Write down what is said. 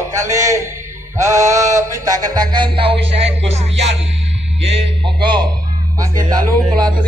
Kali midhangetaken tausiah Gus Rian. Nggih, monggo. Mangke dalu kula aturi.